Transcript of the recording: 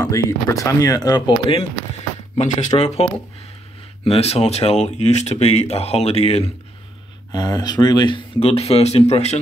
At the Britannia Airport Inn, Manchester Airport. And this hotel used to be a Holiday Inn. It's really good first impression.